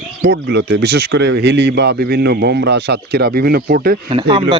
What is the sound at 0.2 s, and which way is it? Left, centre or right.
Speech, right.